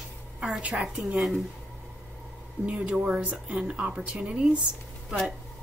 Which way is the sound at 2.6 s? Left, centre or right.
Centre.